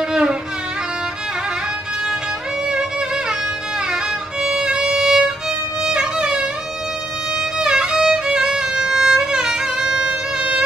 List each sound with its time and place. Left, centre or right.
0.1 s music: centre
3.9 s violin: centre
5.9 s music: centre
7.5 s violin: centre